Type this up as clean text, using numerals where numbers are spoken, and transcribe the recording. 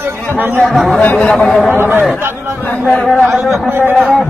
ସୁନ୍ଦର।